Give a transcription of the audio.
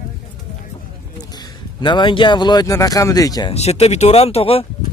Namangan viloyatining raqamida ekan. Shu yerda bitaverami, tog'a?